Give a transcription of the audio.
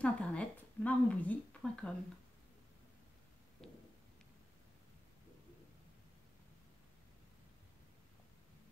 Internet marronbouilli.com.